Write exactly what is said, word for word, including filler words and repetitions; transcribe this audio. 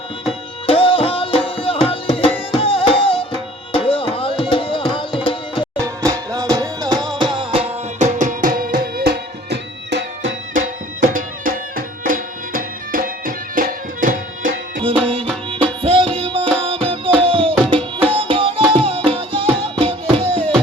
એ હાલી હાલી રે, એ હાલી હાલી રે લવીડવા. શેરીમાં મેં તો.